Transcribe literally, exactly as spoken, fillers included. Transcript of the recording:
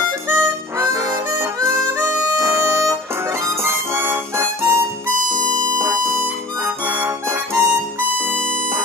(no speech)